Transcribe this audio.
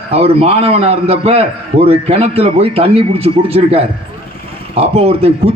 அவர் மாணவனா இருந்தப்ப ஒரு கிணத்துல போய் தண்ணி பிடிச்சி குடிச்சிருக்கார். அப்போ ஒருத்தன்.